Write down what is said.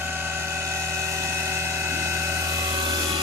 (no speech)